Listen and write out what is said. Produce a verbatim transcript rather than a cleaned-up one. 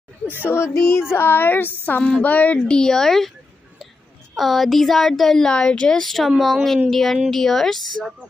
So these are sambar deer. Uh, these are the largest among Indian deers.